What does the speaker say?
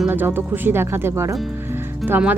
তোমরা যত খুশি দেখাতে পারো। তো আমাদের।